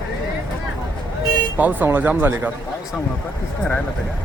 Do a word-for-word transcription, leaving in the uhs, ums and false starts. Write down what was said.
पावसामुळे जाम झाले का? पावसामुळे पत्तीच नाही राहिला तरी.